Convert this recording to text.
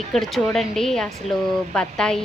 ఇక్కడ చూడండి, అసలు బత్తాయి.